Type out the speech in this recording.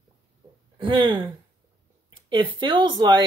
It feels like